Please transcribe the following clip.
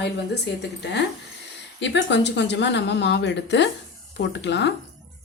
Oil வந்து சேர்த்துக்கிட்டேன். இப்போ கொஞ்சம் கொஞ்சமாக நம்ம மாவு எடுத்து போட்டுக்கலாம்.